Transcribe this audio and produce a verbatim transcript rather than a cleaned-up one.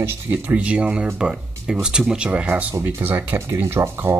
To get three G on there, but it was too much of a hassle because I kept getting drop calls.